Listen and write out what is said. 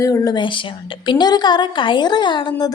ഉള്ളു മേശ കൊണ്ട്. പിന്നെ ഒരു കയറ് കാണുന്നത്.